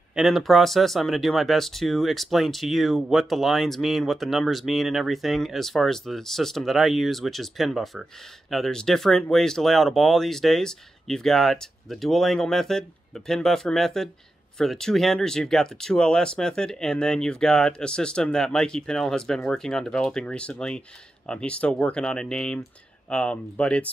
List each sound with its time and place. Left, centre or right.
0.1 s speech: centre